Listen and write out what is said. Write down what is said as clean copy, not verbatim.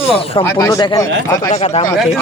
সম্পূর্ণ দেখেন কত টাকা দাম ওঠে।